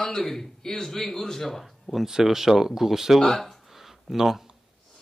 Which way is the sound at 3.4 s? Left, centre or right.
Centre.